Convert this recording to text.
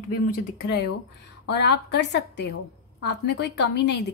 भी मुझे दिख रहे हो और आप कर सकते हो, आप में कोई कमी नहीं दिख।